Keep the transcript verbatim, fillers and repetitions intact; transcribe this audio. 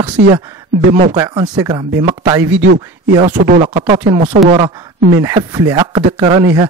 الشخصية بموقع انستغرام بمقطع فيديو يرصد لقطات مصورة من حفل عقد قرانها.